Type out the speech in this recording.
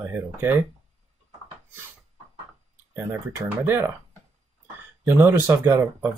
I hit OK, and I've returned my data. You'll notice I've got a